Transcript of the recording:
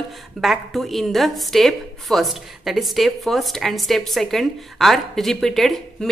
Back to in the step first, that is step first and step second are repeated.